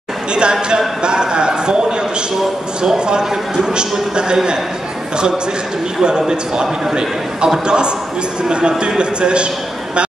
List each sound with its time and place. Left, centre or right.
0.3 s a man's voice: right
6.0 s a man's voice: right